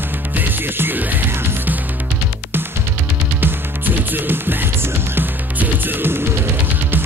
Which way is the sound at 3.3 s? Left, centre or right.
Right.